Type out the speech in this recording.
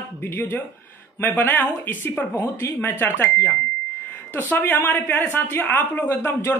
Video जो मैं बनाया हूँ इसी पर बहुत ही मैं चर्चा किया हूँ। तो सभी हमारे प्यारे साथियों, आप लोग एकदम जोर।